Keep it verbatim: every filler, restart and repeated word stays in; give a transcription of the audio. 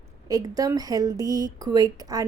एकदम healthy, quick आणि.